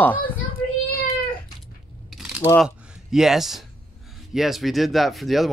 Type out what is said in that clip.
Over here. Well, yes. Yes, we did that for the other one.